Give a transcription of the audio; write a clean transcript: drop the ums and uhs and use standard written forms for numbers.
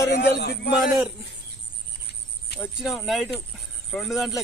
Big Maner వచ్చినాం night 2 గంటలకి.